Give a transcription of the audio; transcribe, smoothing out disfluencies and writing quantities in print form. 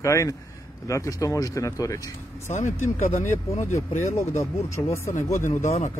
Kajin. Dakle, što možete na to reći? Samim tim kada nije ponudio prijedlog da Burčal ostane godinu dana.